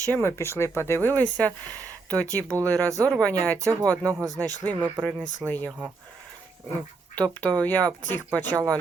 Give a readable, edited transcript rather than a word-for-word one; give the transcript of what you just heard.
Ще ми пішли, подивилися, то ті були розорвані, а цього одного знайшли, ми принесли його. Тобто я цих почала.